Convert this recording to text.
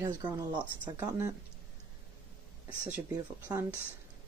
It has grown a lot since I've gotten it. It's such a beautiful plant.